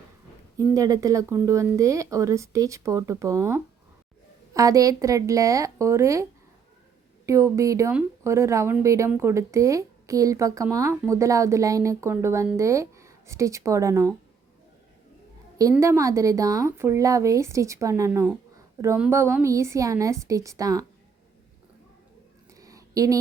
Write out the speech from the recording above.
இந்த இடத்துல கொண்டு வந்து ஒரு ஸ்டிச் போட்டுப்போம். அதே த்ரெட்டில் ஒரு டியூப் பீடும் ஒரு ரவுண்ட் பீடும் கொடுத்து கீழ்ப்பக்கமாக முதலாவது லைனுக்கு கொண்டு வந்து ஸ்டிச் போடணும். இந்த மாதிரி தான் ஃபுல்லாகவே ஸ்டிச் பண்ணணும். ரொம்பவும் ஈஸியான ஸ்டிச் தான். இனி.